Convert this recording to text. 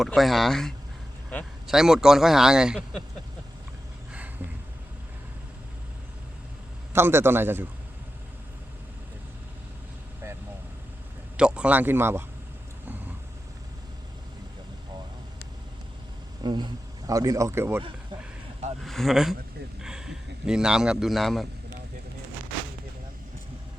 ดค่อยหา ใช้หมดก่อนค่อยหาไง ทำแต่ตอนไหนจ๊ะชู 8 โมง เจาะข้างล่างขึ้นมาป่ะ ดินเกือบไม่พอแล้ว อืมเอาดินออกเกือบหมด เอาดินประเทศ นี่น้ำครับดูน้ำครับ เทตรงนี้เทตรงนั้น